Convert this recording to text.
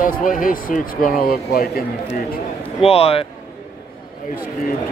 That's what his suit's going to look like in the future. What? Ice Cube.